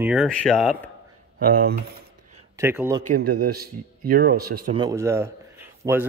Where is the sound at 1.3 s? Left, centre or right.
Right.